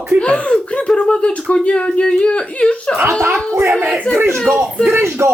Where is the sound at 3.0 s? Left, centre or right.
Right.